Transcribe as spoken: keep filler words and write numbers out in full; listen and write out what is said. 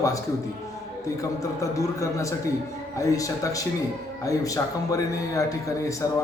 भासली होती. ती कमतरता दूर करण्यासाठी आई शताक्षिणी, आई शाकंभरीने या ठिकाणी सर्वांना.